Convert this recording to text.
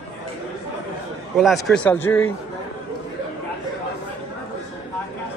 We'll ask Chris Algieri.